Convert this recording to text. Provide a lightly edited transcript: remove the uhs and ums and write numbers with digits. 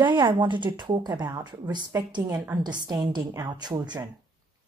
Today I wanted to talk about respecting and understanding our children.